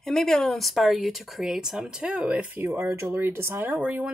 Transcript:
And maybe it'll inspire you to create some too if you are a jewelry designer or you want